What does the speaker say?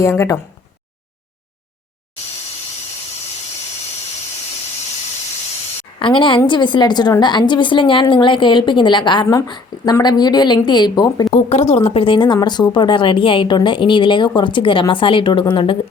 ചെയ്യാം കേട്ടോ. അങ്ങനെ 5 വിസിലടിച്ചിട്ടുണ്ട്. 5 വിസിൽ ഞാൻ നിങ്ങളെ കേൾപ്പിക്കുന്നില്ല, കാരണം നമ്മുടെ വീഡിയോ ലെങ്തി ആയിപ്പോവും. പിന്നെ കുക്കർ തുറന്നപ്പോഴത്തേനും നമ്മുടെ സൂപ്പ് ഇവിടെ റെഡി ആയിട്ടുണ്ട്. ഇനി ഇതിലേക്ക് കുറച്ച് ഗരം മസാല ഇട്ട് കൊടുക്കുന്നുണ്ട്.